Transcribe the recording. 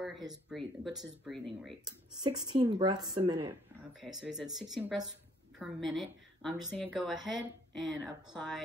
What's his breathing rate? 16 breaths a minute. Okay, so he's at 16 breaths per minute. I'm just gonna go ahead and apply.